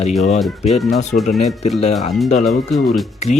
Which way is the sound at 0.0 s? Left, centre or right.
Left.